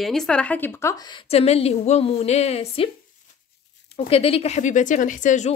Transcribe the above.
يعني صراحة كيبقى ثمن اللي هو مناسب. وكذلك حبيباتي غنحتاجوا.